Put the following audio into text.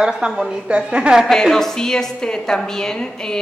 Tan bonitas. Pero sí, también.